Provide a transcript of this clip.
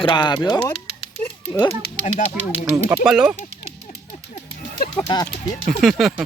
Grabe oh. Oh, Ang dami ugod. Ang kapal oh.